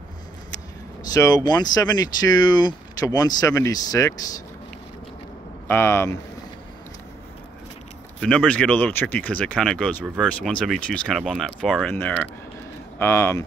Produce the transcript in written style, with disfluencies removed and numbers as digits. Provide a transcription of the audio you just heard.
So 172 to 176. The numbers get a little tricky because it kind of goes reverse. 172 is kind of on that far end there.